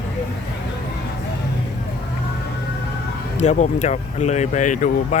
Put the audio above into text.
เดี๋ยวผมจะเลยไปดูบ้าน